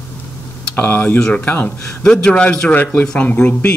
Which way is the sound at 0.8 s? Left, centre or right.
Left.